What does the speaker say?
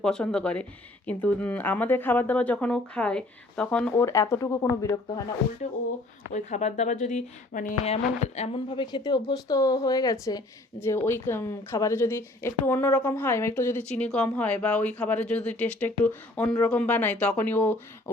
পছন্দ করে। কিন্তু আমাদের খাবার দাবার যখন ও খায়, তখন ওর এতটুকু কোনো বিরক্ত হয় না। উল্টে ও ওই খাবার দাবার যদি মানে এমনভাবে খেতে অভ্যস্ত হয়ে গেছে যে ওই খাবারে যদি একটু অন্য রকম হয় বা একটু যদি চিনি কম হয় বা ওই খাবারের যদি টেস্টটা একটু অন্য রকম বানাই, তখনই ও।